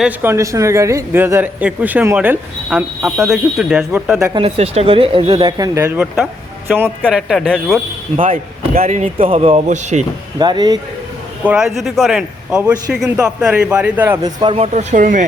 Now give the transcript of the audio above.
Fresh কন্ডিশনের গাড়ি, 2021-এর model. আপনাদেরকে একটু ড্যাশবোর্ডটা দেখানোর চেষ্টা করি। এই যে দেখেন ড্যাশবোর্ডটা, চমৎকার একটা ড্যাশবোর্ড। ভাই, গাড়ি নিতে হবে অবশ্যই। গাড়ি ক্রয় যদি করেন, অবশ্যই কিন্তু আপনার এই বারিধারা ভেসপার মোটর শোরুমে।